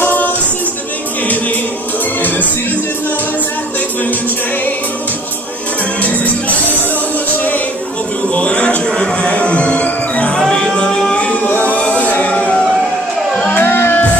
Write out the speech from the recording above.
Since the beginning, and the seasons know exactly when you change. This is kind of so much shade, go through all your joy and pain. I'll be loving you always.